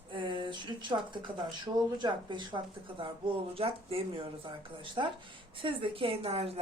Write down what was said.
Şu 3 vakte kadar şu olacak, 5 vakte kadar bu olacak demiyoruz arkadaşlar. Sizdeki enerjiler.